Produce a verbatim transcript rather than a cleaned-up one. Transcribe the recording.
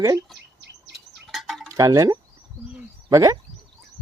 બગાડ કાલ લે ને બગાડ.